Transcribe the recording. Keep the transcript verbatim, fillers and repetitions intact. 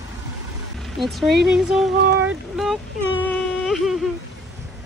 It's raining so hard. Look.